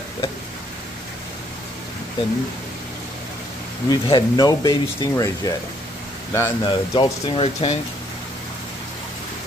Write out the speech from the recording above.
And we've had no baby stingrays yet. Not in the adult stingray tank.